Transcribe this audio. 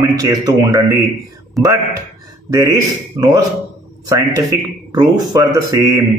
చేస్తూ ఉండండి. But there is no scientific proof for the same.